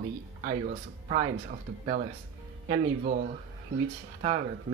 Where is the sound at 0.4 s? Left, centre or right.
Right.